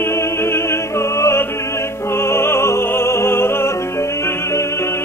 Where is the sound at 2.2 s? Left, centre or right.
Left.